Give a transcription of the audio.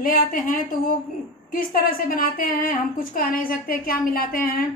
ले आते हैं तो वो किस तरह से बनाते हैं हम कुछ कह नहीं सकते, क्या मिलाते हैं।